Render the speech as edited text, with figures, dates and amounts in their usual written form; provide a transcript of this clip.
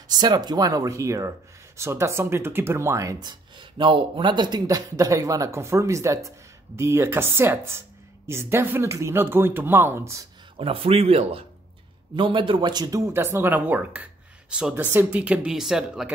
setup you want over here. So that's something to keep in mind. Now, another thing that I want to confirm is that the cassette is definitely not going to mount on a freewheel. No matter what you do, that's not going to work. So the same thing can be said, like I